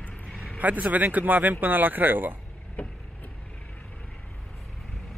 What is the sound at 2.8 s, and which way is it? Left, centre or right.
Vehicle, left.